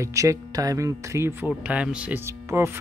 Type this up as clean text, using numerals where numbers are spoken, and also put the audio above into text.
I checked timing 3-4 times, it's perfect.